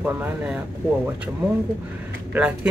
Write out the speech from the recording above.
Kwa maana ya kuwa wacha Mungu, lakini.